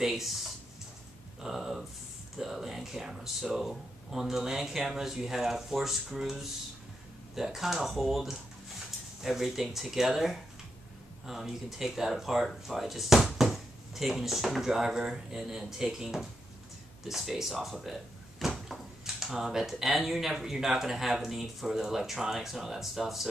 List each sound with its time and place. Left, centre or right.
0.0 s speech: centre